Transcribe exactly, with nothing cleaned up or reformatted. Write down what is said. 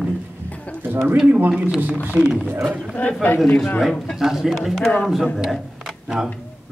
Because I really want you to succeed here. Right? Just a bit further this way. That's it. Lift your arms up there. Now.